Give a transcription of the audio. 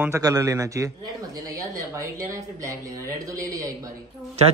कौन सा कलर लेना चाहिए? रेड मत लेना यार, व्हाइट लेना है फिर ब्लैक लेना। रेड तो ले लिया एक बारी।